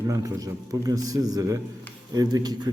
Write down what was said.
Ercüment Hoca. Bugün sizlere evdeki